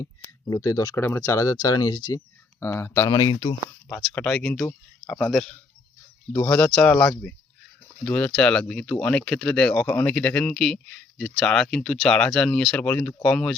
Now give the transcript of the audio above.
মূলত এই 10 কাঠা আমরা 4000 চারা নিয়ে এসেছি। তার মানে কিন্তু 5 কাঠায় কিন্তু আপনাদের 2000 চারা লাগবে, 2000 চারা লাগবে। কিন্তু অনেক ক্ষেত্রে অনেকেই দেখেন কি যে চারা কিন্তু 4000 নিয়ে আসার পর কিন্তু কম হয়ে।